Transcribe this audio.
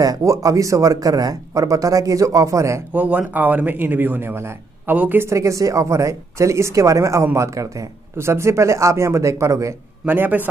है वो अभी से वर्क कर रहा है और बता रहा है कि ये जो ऑफर है वो 1 आवर में इन भी होने वाला है। अब वो किस तरीके से ऑफर है, चलिए इसके बारे में अब हम बात करते हैं। तो सबसे पहले आप यहाँ पर देख पाओगे मैंने यहाँ पे।